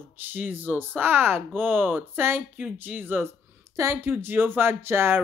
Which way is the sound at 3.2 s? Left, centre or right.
Right.